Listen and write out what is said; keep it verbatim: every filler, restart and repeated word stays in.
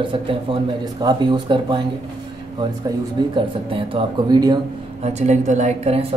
कर सकते हैं फ़ोन में, जिसका आप यूज़ कर पाएंगे और इसका यूज़ भी कर सकते हैं। तो आपको वीडियो अच्छी लगी तो लाइक करें।